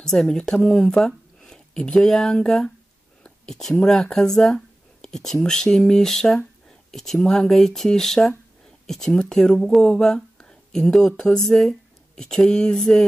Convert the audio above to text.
Ntuzabimenya utamwumva, ibyo yanga, ikimurakaza, ikimushimisha, ikimuhangayikisha, ikimutera ubwoba, indoto ze, icyo yizera.